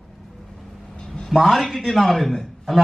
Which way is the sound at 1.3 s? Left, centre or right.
Centre.